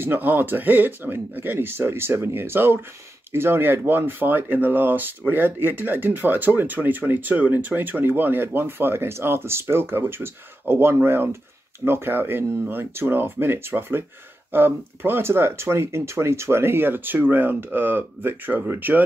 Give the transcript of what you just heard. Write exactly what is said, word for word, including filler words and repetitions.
He's not hard to hit. I mean, again, he's thirty-seven years old. He's only had one fight in the last... Well, he, had, he didn't, didn't fight at all in twenty twenty-two, and in twenty twenty-one, he had one fight against Arthur Spilker, which was a one-round knockout in, I think, two and a half minutes, roughly. Um, prior to that, twenty in twenty twenty, he had a two-round uh, victory over a journeyman.